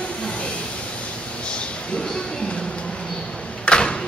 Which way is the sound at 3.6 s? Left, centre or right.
Left.